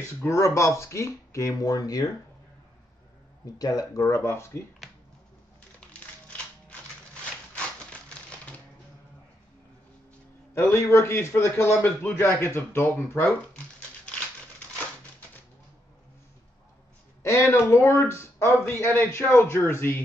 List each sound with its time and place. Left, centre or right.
0.0 s a man's voice: left
3.5 s a man's voice: left
5.8 s crushing: centre
7.5 s a sound: centre
10.7 s a man's voice: left
13.2 s crumpling: centre
17.2 s a man's voice: left